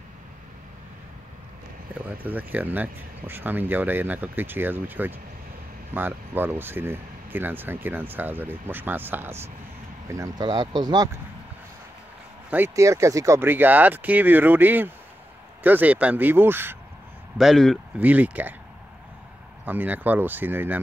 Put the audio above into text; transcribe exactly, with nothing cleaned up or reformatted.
Jó, hát ezek jönnek. Most már mindjárt odaérnek a kicsihez, úgyhogy már valószínű kilencvenkilenc százalék, most már száz, hogy nem találkoznak. Na, itt érkezik a brigád, kívül Rudi, középen Vivus, belül Vilike, aminek valószínű, hogy nem.